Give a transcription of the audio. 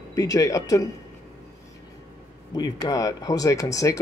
B.J. Upton. We've got Jose Canseco.